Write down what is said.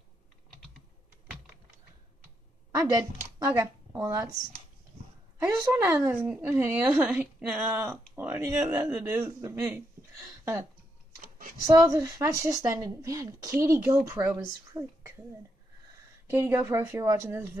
I'm dead. Okay. Well, that's... I just want to end this video right now. Why do you guys have to do this to me? Okay. So, the match just ended. Man, Katie GoPro is really good. Katie GoPro, if you're watching this